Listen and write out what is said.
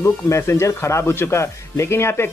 Messenger खराब हो चुका है। लेकिन यहाँ पे।